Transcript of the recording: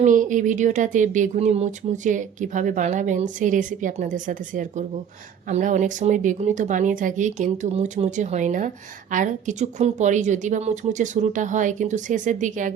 আমি এই ভিডিওটাতে বেগুনি মুচমুচে কিভাবে বানাবেন সেই রেসিপি আপনাদের সাথে শেয়ার করব। আমরা অনেক সময় বেগুনি তো বানিয়ে থাকি, কিন্তু মুচমুচে হয় না। আর কিছুক্ষণ পরেই যদি বা মুচমুচে শুরুটা হয়, কিন্তু শেষের দিকে।